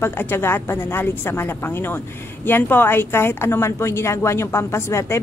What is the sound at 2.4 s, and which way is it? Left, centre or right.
A woman's voice, left.